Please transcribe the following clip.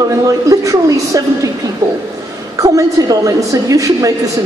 And like literally 70 people commented on it and said, you should make this